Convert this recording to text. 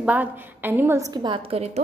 बाद एनिमल्स की बात करें तो।